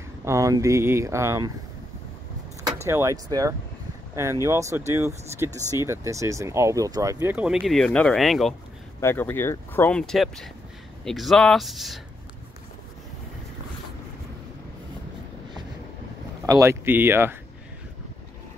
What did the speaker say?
On the taillights there. And you also do get to see that this is an all-wheel drive vehicle. Let me give you another angle back over here. Chrome tipped exhausts. I like the